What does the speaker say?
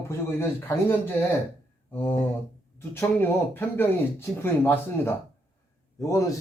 보시고 이게 강인연재 두척류 편병이 진품이 맞습니다. 요거는.